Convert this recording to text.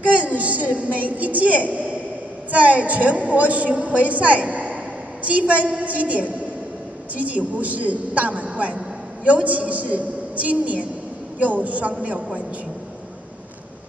更是每一届在全国巡回赛积分积点，几乎是大满贯，尤其是今年又双料冠军。